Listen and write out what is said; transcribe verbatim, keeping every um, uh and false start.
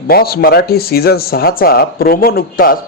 Boss Marathi season सहाचा promo नुकताच.